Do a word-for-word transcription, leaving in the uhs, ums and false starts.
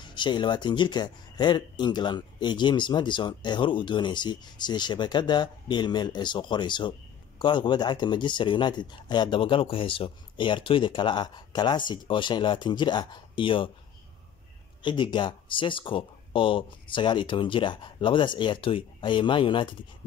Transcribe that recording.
Shan iyo labaatan jirka reer England ee James Maddison ee hore u dooneysay, sida shabakada Daily Mail ay soo qoreyso. Kooxda kubadda cagta Manchester United ayaa dabagal ku hayso ciyaartooyda kale ah Kalajdzic oo shan iyo labaatan jir ah iyo xidiga Sesko oo sagaal iyo toban jir ah. Labadaas ciyaartooy ayay Man United.